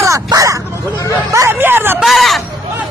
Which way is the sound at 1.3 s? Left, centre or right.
Right.